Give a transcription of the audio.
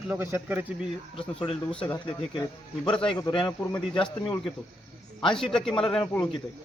लोक शेतकऱ्याचे बी प्रश्न सोडले, ऊस घातलेत, हे केले. मी बरंच ऐकतो. रेणापूरमध्ये जास्त मी ओळखतो, 80% मला रेणापूर ओळखीत आहे.